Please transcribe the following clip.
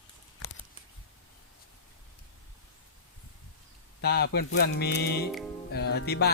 ถ้าเพื่อนๆมี ที่บ้าน